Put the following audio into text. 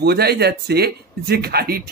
বোঝাই যাচ্ছে যে গাড়ি।